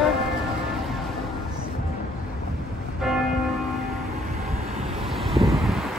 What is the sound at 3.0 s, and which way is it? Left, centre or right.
Church bell, centre.